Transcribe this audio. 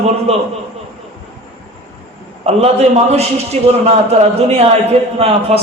বলল, আল্লাহ তুমি মানুষ সৃষ্টি করো না, তারা দুনিয়ায় ফিতনা।